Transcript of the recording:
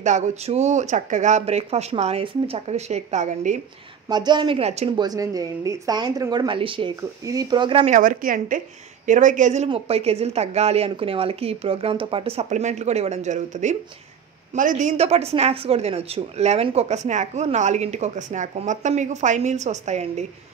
తాగొచ్చు చక్కగా. బ్రేక్ఫాస్ట్ మానేసి మీరు చక్కగా షేక్ తాగండి. మధ్యాహ్నం మీకు నచ్చిన భోజనం చేయండి. సాయంత్రం కూడా మళ్ళీ షేక్. ఇది ప్రోగ్రామ్ ఎవరికి అంటే 20 కేజీలు 30 కేజీలు తగ్గాలి అనుకునే వాళ్ళకి ఈ ప్రోగ్రామ్తో పాటు సప్లిమెంట్లు కూడా ఇవ్వడం జరుగుతుంది. మళ్ళీ దీంతో పాటు స్నాక్స్ కూడా తినొచ్చు. 11కి ఒక స్నాక్, 4ంటికి ఒక స్నాక్, మొత్తం మీకు 5 మీల్స్ వస్తాయండి.